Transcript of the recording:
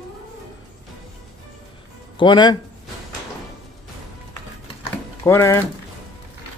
कौन है? कौन है?